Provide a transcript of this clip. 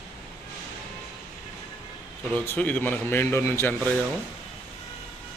చూడవచ్చు. ఇది మనకు మెయిన్ డోర్ నుంచి ఎంటర్ అయ్యాము.